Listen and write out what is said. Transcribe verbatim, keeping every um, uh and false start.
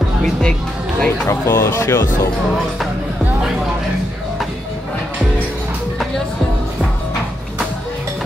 With egg. Truffle shio soba.